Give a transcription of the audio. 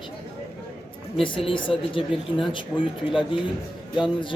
Meseleyi sadece bir inanç boyutuyla değil, yalnızca